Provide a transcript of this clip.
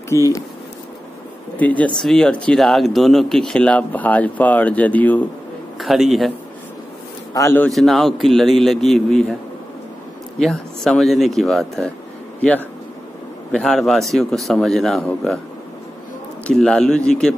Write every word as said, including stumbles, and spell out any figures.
कि तेजस्वी और चिराग दोनों के खिलाफ भाजपा और जदयू खड़ी है, आलोचनाओं की लड़ी लगी हुई है। यह समझने की बात है, यह बिहार वासियों को समझना होगा कि लालू जी के।